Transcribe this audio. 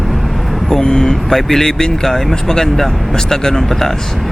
Kung 5'11 ka, ay mas maganda. Basta ganun pataas.